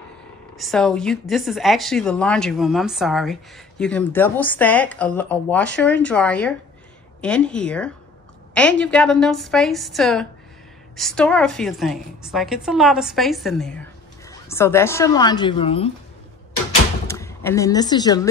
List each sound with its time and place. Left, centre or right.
0.6 s speech: centre
17.1 s speech: centre